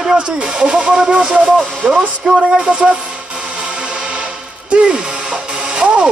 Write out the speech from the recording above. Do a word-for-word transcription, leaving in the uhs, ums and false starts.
拍子、お心拍子などよろしくお願いいたします。ティーオー。